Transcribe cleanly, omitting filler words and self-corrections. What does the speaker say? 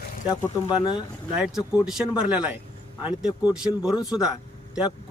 त्या कुटुंबानं लाईटचं कोटेशन भरलेलं आहे आणि ते कोटेशन भरून सुद्धा त्या.